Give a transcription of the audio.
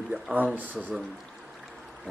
Ansızın.